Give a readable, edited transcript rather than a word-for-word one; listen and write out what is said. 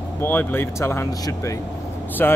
What I believe a telehandler should be. So